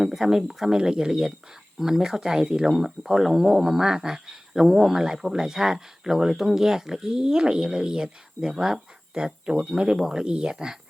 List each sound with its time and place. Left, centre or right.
0.0 s speech: centre